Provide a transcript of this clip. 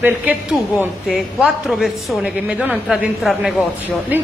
Perché tu, Conte, quattro persone che mi sono entrate dentro al negozio, li